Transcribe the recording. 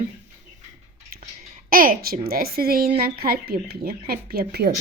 Evet, şimdi size yeniden kalp yapayım. Hep yapıyorum.